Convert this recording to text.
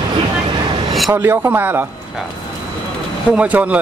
เขาเลี้ยวเข้ามาเหรอ ครับ พุ่งมาชนเลย